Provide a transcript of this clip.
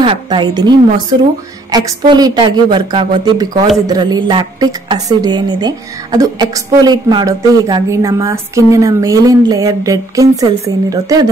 ಹಾಕ್ತಾ ಇದ್ದೀನಿ. ಮೊಸರು ಎಕ್ಸ್ಫೋಲಿಯೇಟ್ ಆಗಿ ವರ್ಕ್ ಆಗುತ್ತೆ, because ಇದರಲ್ಲಿ ಲ್ಯಾಕ್ಟಿಕ್ ಆಸಿಡ್ ಏನಿದೆ ಅದು ಎಕ್ಸ್ಫೋಲಿಯೇಟ್ ಮಾಡುತ್ತೆ. ಹೀಗಾಗಿ ನಮ್ಮ ಸ್ಕಿನ್ನಿನ ಮೇಲಿನ layer dead skin cells ಏನಿರುತ್ತೆ.